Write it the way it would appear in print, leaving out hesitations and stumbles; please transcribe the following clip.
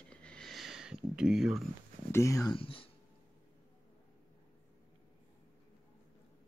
Do your dance.